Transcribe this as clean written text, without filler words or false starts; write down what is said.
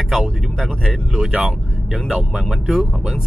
Cầu thì chúng ta có thể lựa chọn dẫn động bằng bánh trước hoặc bánh.